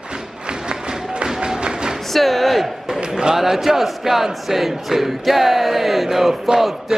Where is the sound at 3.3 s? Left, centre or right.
Centre.